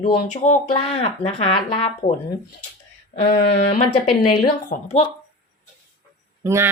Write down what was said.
ดวงโชคลาภนะคะลาภผล มันจะเป็นในเรื่องของพวก งาน